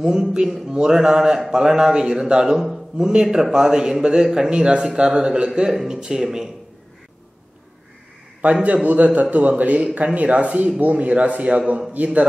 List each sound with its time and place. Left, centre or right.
0.0 s a man's voice: centre
3.1 s a man's voice: right
5.7 s a man's voice: centre
8.6 s a man's voice: right